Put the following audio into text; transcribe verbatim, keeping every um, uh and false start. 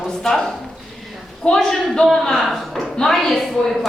Капуста. Кожен вдома має свою.